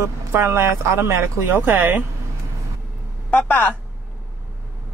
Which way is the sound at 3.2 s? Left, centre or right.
Centre.